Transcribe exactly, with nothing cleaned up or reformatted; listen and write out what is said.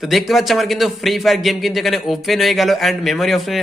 তো দেখতে পাচ্ছ আমার কিন্তু free fire game কিন্তু এখানে ওপেন হয়ে গেল অ্যান্ড মেমোরি অপশনে।